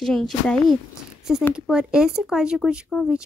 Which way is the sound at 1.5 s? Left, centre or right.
Centre.